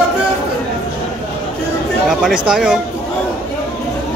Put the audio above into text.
Japanese tayo.